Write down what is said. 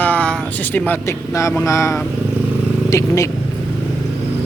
Systematic na mga technique.